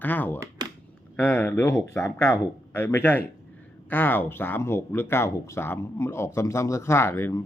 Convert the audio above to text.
9อ่ะ เหลือ6396เอ้ยไม่ใช่936หรือ963มันออกซ้ำๆซากๆเลย